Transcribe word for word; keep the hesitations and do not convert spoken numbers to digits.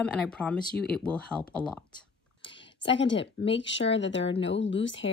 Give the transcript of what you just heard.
And I promise you it will help a lot. Second tip, make sure that there are no loose hair.